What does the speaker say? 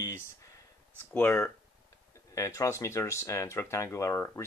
These square transmitters and rectangular